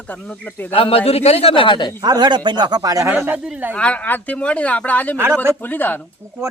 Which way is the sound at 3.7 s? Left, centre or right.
Centre.